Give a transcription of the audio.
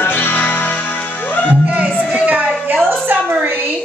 Okay, so we got Yellow Submarine.